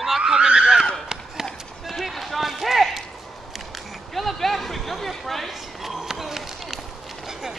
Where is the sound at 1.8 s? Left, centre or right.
Centre.